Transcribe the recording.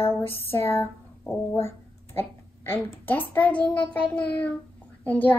So, but I'm just building it right now. And you